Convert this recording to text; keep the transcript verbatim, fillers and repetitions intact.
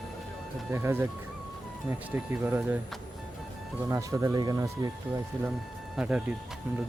তো দেখা যাক নেক্সটে কী করা যায়। এখন হাসপাতালে এখানে আসি, একটু আইছিলাম হাঁটাহাঁটির। আমরা।